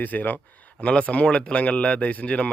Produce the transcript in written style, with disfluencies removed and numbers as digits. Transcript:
செய்கிறோம். அதனால் சமூக வலைத்தளங்களில் தயவு செஞ்சு நம்ம.